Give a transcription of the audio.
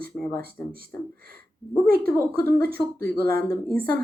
Çalışmaya başlamıştım. Bu mektubu okuduğumda çok duygulandım. İnsan